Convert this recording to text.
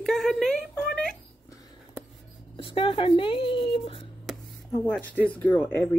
Got her name on it. It's got her name. I watch this girl every